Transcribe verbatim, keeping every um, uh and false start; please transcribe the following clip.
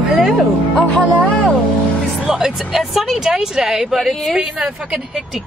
Hello. Oh, hello. It's, lo- it's a sunny day today, but it's It is. been a fucking hectic